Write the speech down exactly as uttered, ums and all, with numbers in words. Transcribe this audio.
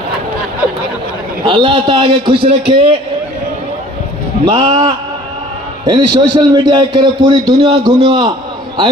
अल्लाह तव्हांखे ख़ुशि रखे। मां हिन सोशल मीडिया जे करे पूरी दुनिया घुमियो आहियां।